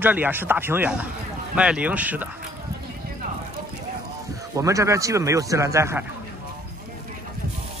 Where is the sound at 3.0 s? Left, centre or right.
Right.